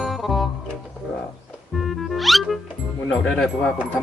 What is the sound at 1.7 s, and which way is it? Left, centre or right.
Music, centre.